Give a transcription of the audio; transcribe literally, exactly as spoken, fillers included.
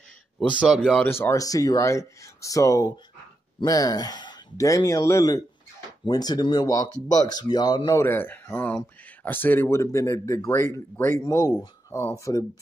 What's up, y'all? This R C, right? So, man, Damian Lillard went to the Milwaukee Bucks. We all know that. Um, I said it would have been a the great, great move, um, for the